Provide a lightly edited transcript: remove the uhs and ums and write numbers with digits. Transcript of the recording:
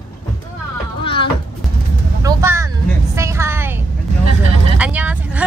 우와. 로반, say hi. 안녕하세요. 안녕하세요.